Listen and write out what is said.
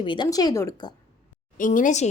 വീതം ചെയ്തു കൊടുക്കുക. ഇങ്ങനെ.